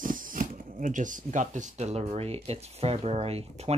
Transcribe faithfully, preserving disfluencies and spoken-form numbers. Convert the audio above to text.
I just got this delivery. It's February twentieth.